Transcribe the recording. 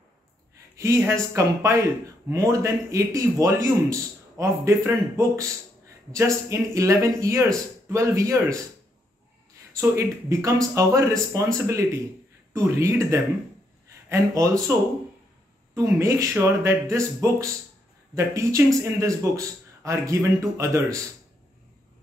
He has compiled more than 80 volumes of different books just in 11 years, 12 years. So it becomes our responsibility to read them and also to make sure that these books, the teachings in these books, are given to others.